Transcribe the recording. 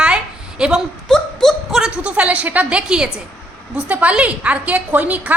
এবং পুত পুত করে থুতু ফেলে সেটা দেখিয়েছে, বুঝতে পারলি? আর কে খৈনি।